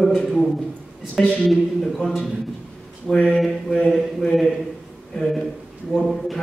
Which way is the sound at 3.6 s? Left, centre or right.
Centre.